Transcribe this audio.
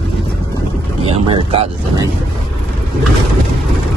E é mercado também.